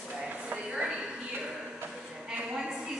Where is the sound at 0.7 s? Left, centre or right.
Centre.